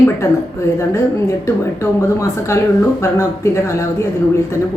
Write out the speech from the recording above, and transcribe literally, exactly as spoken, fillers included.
പെട്ടെന്ന് ഏതാണ്ട് എട്ട് എട്ടോ ഒമ്പത് മാസക്കാലമേ ഉള്ളൂ ഭരണത്തിന്റെ കാലാവധി, അതിനുള്ളിൽ തന്നെ.